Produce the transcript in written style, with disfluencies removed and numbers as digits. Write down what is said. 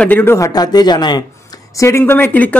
Continue हटाते जाना है। सेटिंग पे मैं क्लिक।